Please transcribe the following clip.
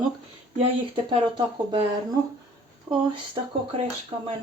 Я їх тепер отак оберну. Ось тако кришками.